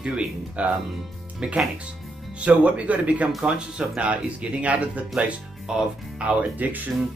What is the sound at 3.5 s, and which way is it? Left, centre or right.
Speech, centre.